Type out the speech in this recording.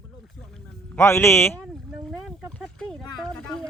เว้าอีหลี น้องแนนกับแพตตี้นะต้นที่